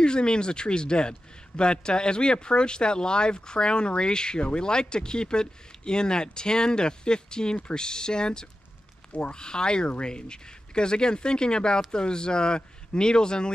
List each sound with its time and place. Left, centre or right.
0.0 s speech: left